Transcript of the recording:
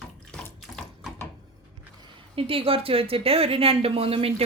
ഇനി തീ കുറച്ച് വെച്ചിട്ട് ഒരു 2-3 മിനിറ്റ്.